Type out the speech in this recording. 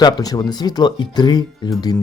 Раптом червоне світло і три людини.